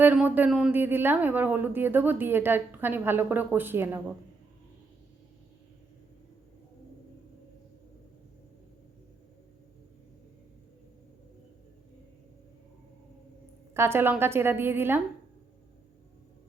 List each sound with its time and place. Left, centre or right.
0.0 s speech: centre
13.7 s speech: centre